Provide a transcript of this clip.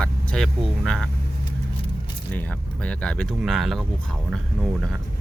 ชัยภูมินะฮะ นี่ครับบรรยากาศเป็นทุ่งนาแล้วก็ภูเขานะนู่นนะฮะ